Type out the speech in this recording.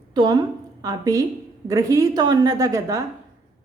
ത്വം അപി ഗൃഹീതോന്നതഗത.